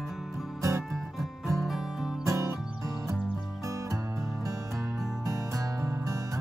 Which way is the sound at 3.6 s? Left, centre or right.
Right.